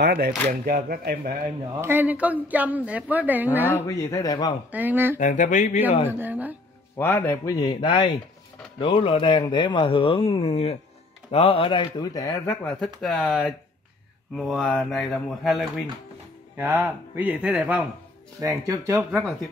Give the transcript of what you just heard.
Quá đẹp dành cho các em bạn em nhỏ. Đây này có trăm đẹp quá, đèn nè. Đó, quý vị thấy đẹp không? Đèn nè. Đèn ta biết rồi. Đèn đó. Quá đẹp quý vị. Đây, đủ loại đèn để mà hưởng. Đó, ở đây tuổi trẻ rất là thích mùa này là mùa Halloween. Đó, quý vị thấy đẹp không? Đèn chớp chớp rất là tuyệt.